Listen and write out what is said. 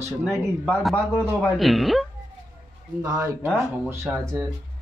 নাকি বার বার করে দেবো বাড়ি থেকে? না, একটু হ্যাঁ? সমস্যা আছে।